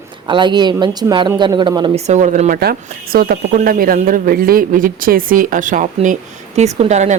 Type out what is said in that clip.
అలాగే మంచి మేడం గారిని కూడా మనం మిస్ అవ్వకూడదు అనమాట. సో తప్పకుండా మీరందరూ వెళ్ళి విజిట్ చేసి ఆ షాప్ని తీసుకుంటారని.